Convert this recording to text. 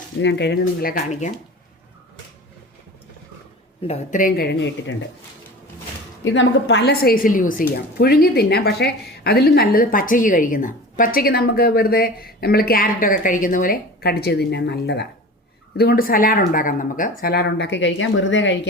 ഞാൻ കിഴങ്ങ് നിങ്ങളെ കാണിക്കാം. ഉണ്ടോ, ഇത്രയും കിഴങ്ങ് ഇട്ടിട്ടുണ്ട്. ഇത് നമുക്ക് പല സൈസിൽ യൂസ് ചെയ്യാം. പുഴുങ്ങി തിന്നാം, പക്ഷേ അതിലും നല്ലത് പച്ചയ്ക്ക് കഴിക്കുന്ന. പച്ചയ്ക്ക് നമുക്ക് വെറുതെ നമ്മൾ ക്യാരറ്റൊക്കെ കഴിക്കുന്ന പോലെ കടിച്ച് തിന്നാൻ നല്ലതാണ്. ഇതുകൊണ്ട് സലാഡ് ഉണ്ടാക്കാം. നമുക്ക് സലാഡ് ഉണ്ടാക്കി കഴിക്കാം, വെറുതെ കഴിക്കാം.